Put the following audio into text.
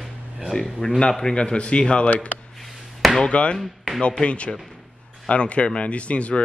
Yep. See, we're not putting gun to it. See how like no gun, no paint chip. I don't care, man. These things were.